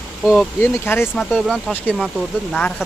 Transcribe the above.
Xo'p, endi koreys motori bilan Toshkent motorni narxi.